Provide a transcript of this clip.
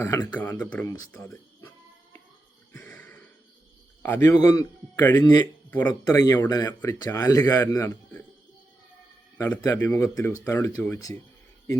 അതാണ് കാന്തപുരം ഉസ്താദ്. അഭിമുഖം കഴിഞ്ഞ് പുറത്തിറങ്ങിയ ഉടനെ ഒരു ചാനലുകാരന് നടത്തിയ അഭിമുഖത്തിൽ ഉസ്താദിനോട് ചോദിച്ച്,